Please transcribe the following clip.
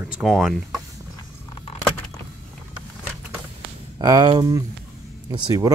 It's gone. Let's see, what